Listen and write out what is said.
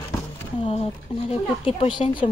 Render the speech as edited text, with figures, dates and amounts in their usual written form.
Another 50%. So,